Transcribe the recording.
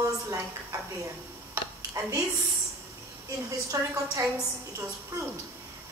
Like a bear. And this, in historical times, it was proved.